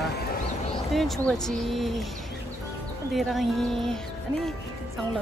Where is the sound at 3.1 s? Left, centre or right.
Centre.